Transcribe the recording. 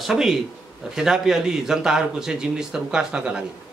सबै फेदापेअली जनताहरूको चाहिँ जीवनस्तर उकास्नका लागि।